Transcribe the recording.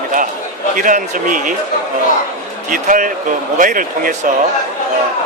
이러한 점이 디지털 모바일을 통해서.